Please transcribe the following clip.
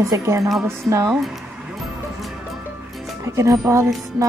Is it getting all the snow? It's picking up all the snow.